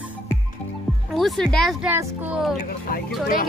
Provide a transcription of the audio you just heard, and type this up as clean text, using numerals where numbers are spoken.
उस dash dash को छोड़ेंगे।